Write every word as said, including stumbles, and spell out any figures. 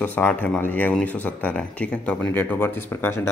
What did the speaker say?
सौ साठ है मान लीजिए, उन्नीस सौ सत्तर है, ठीक है। तो अपनी date of birth इस प्रकार से।